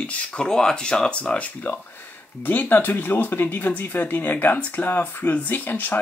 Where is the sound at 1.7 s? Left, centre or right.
Left.